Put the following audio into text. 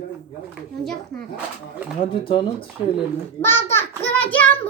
Oyuncak nerede? Hadi tanıt şeylerini. Bardak kıracağım.